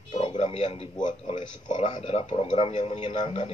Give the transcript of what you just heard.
Program yang dibuat oleh sekolah adalah program yang menyenangkan.